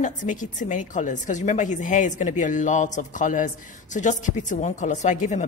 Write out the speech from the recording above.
Not to make it too many colors, because remember his hair is going to be a lot of colors, so just keep it to one color. So I gave him a